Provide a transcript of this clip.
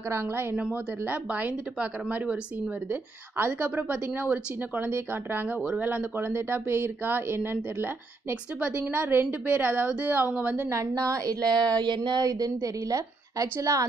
பார்க்குறாங்களா என்னமோ தெரில, பயந்துட்டு பார்க்குற மாதிரி ஒரு சீன் வருது. அதுக்கப்புறம் பார்த்தீங்கன்னா ஒரு சின்ன குழந்தைய காட்டுறாங்க. ஒருவேளை அந்த குழந்தைட்டா பேய் இருக்கா என்னன்னு தெரில. நெக்ஸ்ட்டு பார்த்தீங்கன்னா ரெண்டு பேர், அதாவது அவங்க வந்து நன்னா இல்லை என்ன இதுன்னு தெரியல. ஆக்சுவலாக.